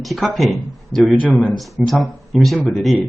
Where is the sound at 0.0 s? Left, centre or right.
Centre.